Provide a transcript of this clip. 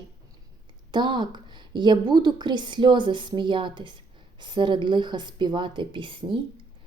Так, я буду крізь сльози сміятись, серед лиха співати пісні.